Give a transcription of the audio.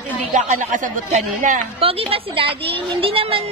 Hindi ka nakasagot kanina. Pogi ba si Daddy? Hindi naman.